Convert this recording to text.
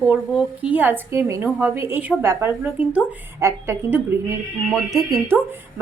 করব, কি আজকে মেনু হবে, এইসব ব্যাপারগুলো কিন্তু একটা কিন্তু গৃহিণীর মধ্যে কিন্তু।